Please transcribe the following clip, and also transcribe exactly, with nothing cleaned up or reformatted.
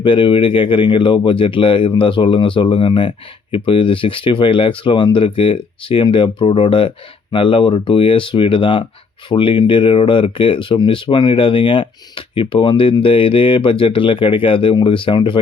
பேர் வீடு கேட்குறீங்க, லோ பட்ஜெட்டில் இருந்தால் சொல்லுங்கள் சொல்லுங்கன்னு. இப்போ இது சிக்ஸ்டி ஃபைவ் லேக்ஸில் வந்திருக்கு. சிஎம்டி அப்ரூவ்டோட நல்ல ஒரு டூ இயர்ஸ் வீடு தான். ஃபுல்லி இன்டீரியரோடு இருக்குது. ஸோ மிஸ் பண்ணிடாதீங்க. இப்போ வந்து இந்த இதே பட்ஜெட்டில் கிடைக்காது உங்களுக்கு. Seventy five.